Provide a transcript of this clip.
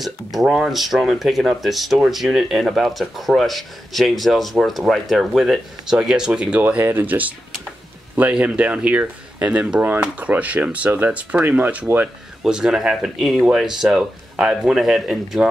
Braun Strowman picking up this storage unit and about to crush James Ellsworth right there with it. So I guess we can go ahead and just lay him down here and then Braun crush him. So that's pretty much what was going to happen anyway. So I went ahead and